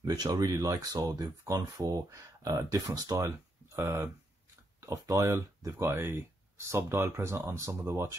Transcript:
which I really like. So they've gone for a different style of dial. They've got a subdial present on some of the watches.